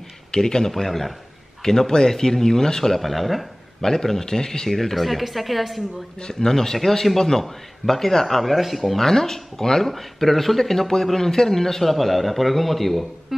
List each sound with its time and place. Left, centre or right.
0.3 s speech: left
0.7 s speech: centre
1.6 s speech: centre
2.9 s a man's voice: centre
3.8 s speech: centre
4.6 s a man's voice: centre
6.2 s speech: centre
9.0 s a man's voice: centre